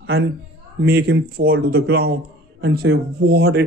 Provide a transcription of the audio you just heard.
and make him fall to the ground and say, what